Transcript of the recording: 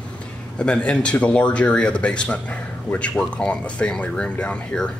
And then into the large area of the basement, which we're calling the family room down here.